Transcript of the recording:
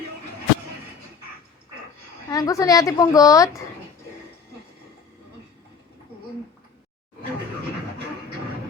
Anong gusto ni Ate Punggot?